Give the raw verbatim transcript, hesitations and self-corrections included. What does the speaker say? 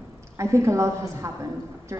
I think a lot has happened.